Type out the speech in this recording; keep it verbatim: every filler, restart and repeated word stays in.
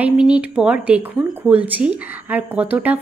Minute পর দেখুন খুলছি আর কতটা।